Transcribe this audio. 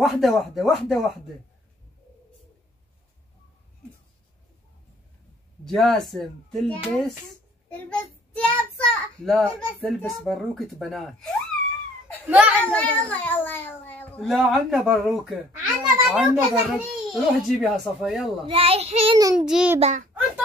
واحدة واحدة واحدة واحدة. جاسم تلبس ثياب لا تلبس بروكة بنات. ما عندنا. يلا يلا يلا يلا. لا عندنا بروكة. عندنا بروكة. روح جيبيها صفا يلا. رايحين نجيبها.